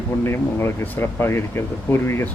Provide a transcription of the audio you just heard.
புண்ணியம் உங்களுக்கு சிறப்பாக இருக்கிறது. பூர்வீக.